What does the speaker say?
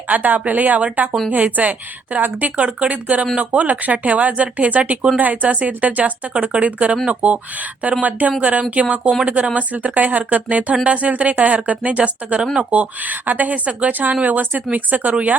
आता आपल्याला यावर टाकून घ्यायचं आहे. तर अगदी कडकडीत गरम नको, लक्षात ठेवा. जर ठेचा टिकून राहायचा असेल तर जास्त कडकडीत गरम नको. तर मध्यम गरम किंवा कोमट गरम असेल तर काही हरकत नाही, थंड असेल तरी काही हरकत नाही, जास्त गरम नको. आता हे सगळं छान व्यवस्थित मिक्स करूया.